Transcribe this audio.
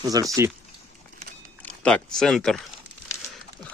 За всі. Так, центр.